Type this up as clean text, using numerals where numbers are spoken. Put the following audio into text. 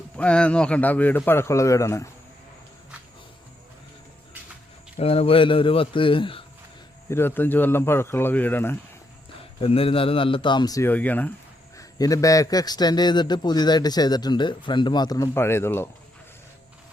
നോക്കണ്ട, വീട് പഴക്കമുള്ള വീടാണ്. അങ്ങനെ പോയാലും ഒരു 10-25 കൊല്ലം പഴക്കമുള്ള വീടാണ്. എന്നിരുന്നാലും നല്ല താമസയോഗ്യമാണ്. ഇതിന്റെ ബാക്ക് എക്സ്റ്റെൻഡ് ചെയ്തിട്ട് പുതിയതായിട്ട് ചെയ്തിട്ടുണ്ട്. ഫ്രണ്ട് മാത്രമേ പഴയതുള്ളൂ.